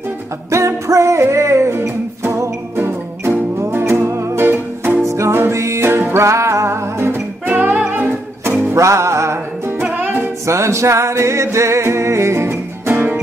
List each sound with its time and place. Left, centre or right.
0.5 s music: right
5.0 s music: right
7.4 s music: right
8.7 s music: right
9.9 s music: right
10.4 s music: right
12.9 s music: right